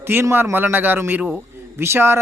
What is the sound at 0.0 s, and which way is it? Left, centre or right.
Speech, right.